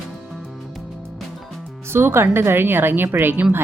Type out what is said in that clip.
സൂ കണ്ടു കഴിഞ്ഞ് ഇറങ്ങിയപ്പോഴേക്കും.